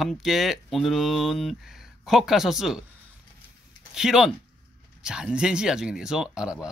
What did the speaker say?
함께 오늘은 코카서스 키론 잔센시 야종에 대해서 알아봐.